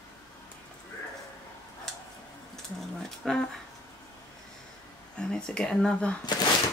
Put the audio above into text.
So like that. I need to get another.